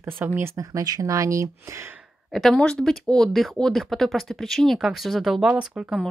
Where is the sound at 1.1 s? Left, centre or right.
Right.